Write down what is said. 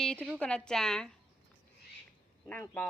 ทุกๆกันนะจ๊ะ นั่งปอ